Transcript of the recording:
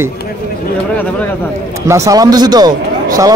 না সালাম দিছি তো, সালাম।